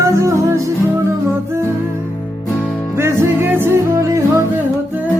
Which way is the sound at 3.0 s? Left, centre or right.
Right.